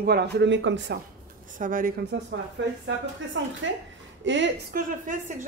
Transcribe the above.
Voilà, je le mets comme ça. Ça va aller comme ça sur la feuille. C'est à peu près centré. Et ce que je fais, c'est que